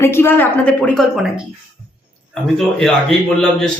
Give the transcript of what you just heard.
মানে কিভাবে আপনাদের পরিকল্পনা কি? আমি তো এর আগেই বললাম যে।